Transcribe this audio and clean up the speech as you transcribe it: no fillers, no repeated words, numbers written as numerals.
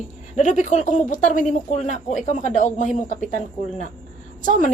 Nadubi kul kung mubutar mi nimo kul na ko ikaw makadaog mahimong kapitan kul na. So man.